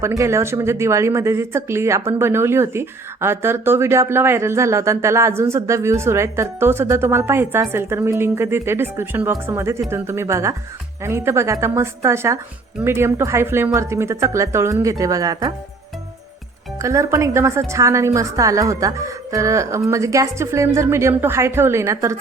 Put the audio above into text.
पण गेल्या वर्षी म्हणजे दिवाळीमध्ये जी चकली आपण बनवली होती, तर तो व्हिडिओ आपला व्हायरल झाला होता आणि त्याला अजूनसुद्धा व्ह्यू सुरू आहेत. तर तो सुद्धा तुम्हाला पाहायचा असेल तर मी लिंक देते डिस्क्रिप्शन बॉक्समध्ये, तिथून तुम्ही बघा. आणि इथं बघा, आता मस्त अशा मीडियम टू हाय फ्लेमवरती मी त्या चकल्या तळून घेते. बघा, आता कलर पण एकदम असा छान आणि मस्त आला होता. तर म्हणजे गॅसची फ्लेम जर मीडियम टू हाय ठेवली ना तर.